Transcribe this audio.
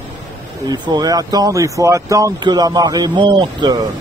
Il faut attendre que la marée monte.